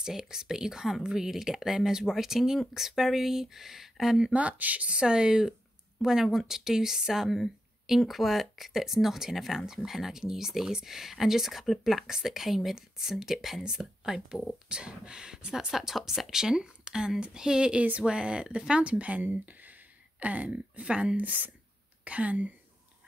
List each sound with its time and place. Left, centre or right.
0.0 s speech: centre
4.3 s speech: right
15.7 s speech: centre; by 22.5 s right